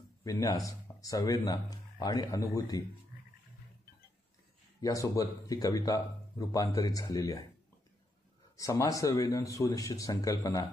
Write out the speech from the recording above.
विन्यास, संवेदना आणि अनुभूती यासोबत ही कविता रूपांतरित झालेली आहे. समाज संवेदन सुनिश्चित संकल्पना.